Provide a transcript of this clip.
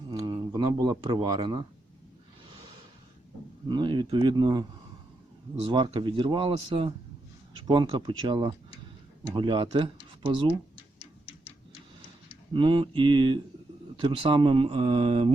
Вона була приварена. Ну і відповідно зварка відірвалася, шпонка почала гуляти в пазу. Ну і тим самим.